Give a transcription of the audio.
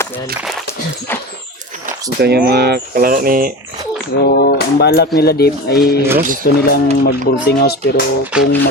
Yan. Ito yung mga kalaro ni So, ang balak nila Dave ay gusto nilang mag boarding house pero kung